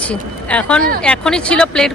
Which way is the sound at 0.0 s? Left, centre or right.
Centre.